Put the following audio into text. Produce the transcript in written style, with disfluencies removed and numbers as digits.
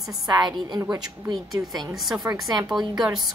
Society in which we do things. So for example, you go to